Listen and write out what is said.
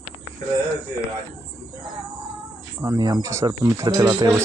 आणि आमचे सर्पमित्र त्याला आता व्यवस्थित.